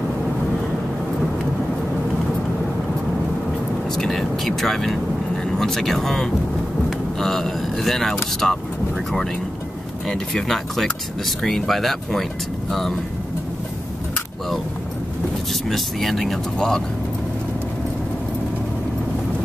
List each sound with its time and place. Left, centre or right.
3.9 s speech: centre
10.0 s speech: centre
15.7 s speech: centre